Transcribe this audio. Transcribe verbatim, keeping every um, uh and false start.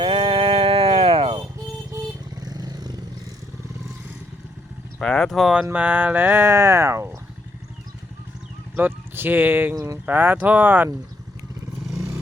แล้ว ป๋าทอนมาแล้ว รถเข่งป๋าทอน